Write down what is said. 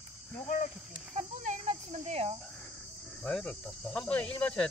요걸로 했지. 3분의 1만 치면 돼요. 라인을 딱 3분의 1만 쳐야.